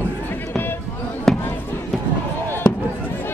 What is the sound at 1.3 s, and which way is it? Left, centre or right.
Basketball bounce, centre.